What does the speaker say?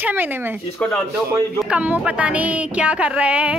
6 महीने में। इसको जानते हो कोई जो कम्मू पता नहीं क्या कर रहे हैं।